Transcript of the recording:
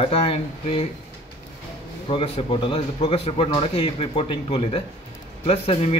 Data entry progress report ಅಲ್ಲ, ಇದು progress report ನೋಡೋಕ್ಕೆ ಈ ರಿಪೋರ್ಟಿಂಗ್ ಟೂಲ್ ಇದೆ. ಪ್ಲಸ್ ನಿಮಗೆ.